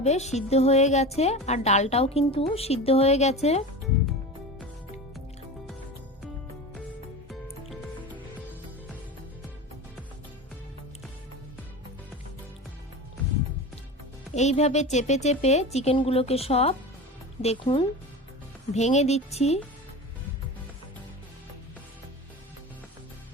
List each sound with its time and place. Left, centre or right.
0.0 s a woman's voice: left
7.7 s music: centre
14.3 s a woman's voice: left